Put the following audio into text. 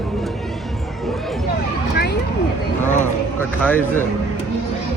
હા, કઈ ખાય છે.